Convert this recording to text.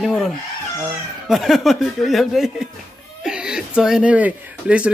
Nimo ron. So anyway, please.